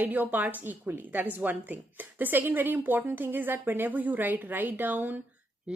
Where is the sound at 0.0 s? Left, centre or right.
Right.